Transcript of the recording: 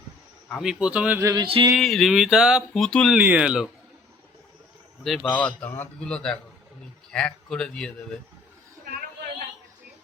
আমি প্রথমে ভেবেছি রিমিতা পুতুল নিয়ে এলো। রে বাবা, দাঁতগুলো দেখো, তুমি খ্যাক করে দিয়ে দেবে।